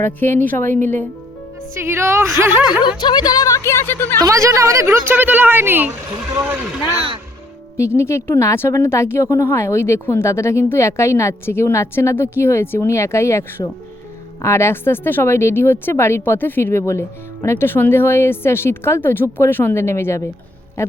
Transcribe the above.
আমরা খেয়ে নিই সবাই মিলে। আসছে হিরো। ছবি তোলা বাকি আছে, তুমি তোমার জন্য আমাদের গ্রুপ ছবি তোলা হয়নি। পিকনিকে একটু নাচ হবে না তা কি কখনো হয়? ওই দেখুন দাদাটা কিন্তু একাই নাচছে, কেউ নাচছে না তো কি হয়েছে, উনি একাই 100। আর আস্তে আস্তে সবাই রেডি হচ্ছে বাড়ির পথে ফিরবে বলে। অনেকটা সন্ধে হয়ে এসছে, আর শীতকাল তো ঝুপ করে সন্ধে নেমে যাবে।